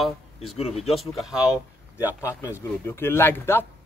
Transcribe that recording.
It's going to be. Just look at how the apartment is going to be, okay? Like that.